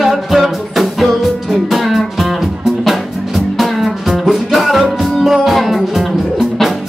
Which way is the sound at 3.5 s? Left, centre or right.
Centre.